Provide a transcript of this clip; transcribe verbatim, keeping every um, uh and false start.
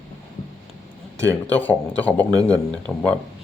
เถียงเจ้าของเจ้าของบล็อกเนื้อเงินเนี่ยผมว่า